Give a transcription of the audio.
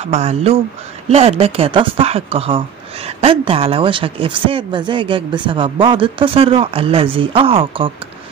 مع اللوم لأنك تستحقها. أنت على وشك إفساد مزاجك بسبب بعض التسرع الذي أعاقك.